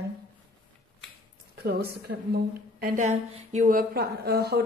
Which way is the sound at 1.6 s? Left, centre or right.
Right.